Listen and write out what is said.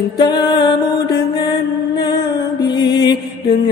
Cintamu dengan Nabi, dengan.